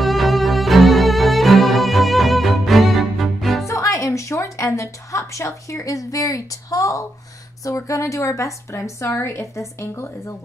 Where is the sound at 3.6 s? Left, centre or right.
Left.